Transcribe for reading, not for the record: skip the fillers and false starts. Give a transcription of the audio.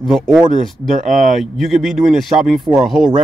The orders, you could be doing the shopping for a whole